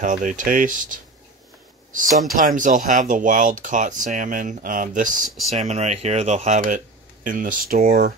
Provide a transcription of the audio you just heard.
How they taste. Sometimes they'll have the wild caught salmon. This salmon right here, they'll have it in the store.